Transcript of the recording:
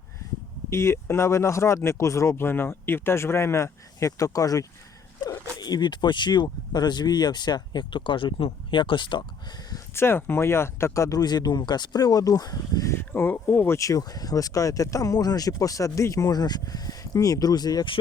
І на винограднику зроблено, і в те ж время, як то кажуть, і відпочив, розвіявся, як то кажуть, ну, якось так. Це моя така, друзі, думка з приводу овочів. Ви скажете, там можна ж і посадити, можна ж. Ні, друзі, якщо.